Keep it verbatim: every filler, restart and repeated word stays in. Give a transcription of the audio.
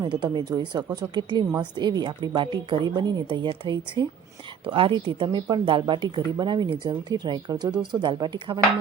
તો તમે જોઈ શકો છો કેટલી મસ્ત એવી આપણી બાટી ઘરે બનીને તૈયાર થઈ છે. તો આ રીતે તમે પણ દાલ બાટી ઘરે બનાવીને જરૂરથી ટ્રાય કરજો દોસ્તો. દાલ બાટી ખાવાની.